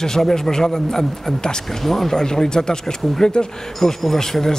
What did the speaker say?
És basada en tasques, no? En realitzar tasques concretes que les podràs fer des